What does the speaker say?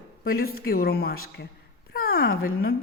Пелюстки у ромашки? Правильно,